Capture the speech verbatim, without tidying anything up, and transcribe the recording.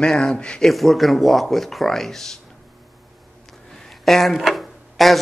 Man if we're going to walk with Christ. And as